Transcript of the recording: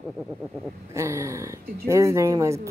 His name was